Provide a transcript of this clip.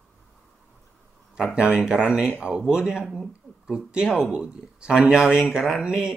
ප්‍රඥාවෙන් කරන්නේ අවබෝධයක්, කෘත්‍ය අවබෝධය. සංඥාවෙන් කරන්නේ